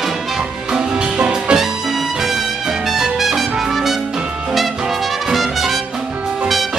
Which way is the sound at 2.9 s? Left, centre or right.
Centre.